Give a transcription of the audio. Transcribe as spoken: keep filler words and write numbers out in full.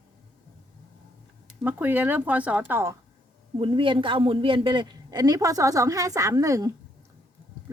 มาคุยกันเรื่องพศต่อ หมุนเวียนก็เอาหมุนเวียนไปเลย อันนี้พศสองห้าสามหนึ่ง